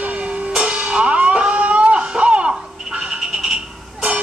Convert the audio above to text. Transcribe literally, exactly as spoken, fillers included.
啊！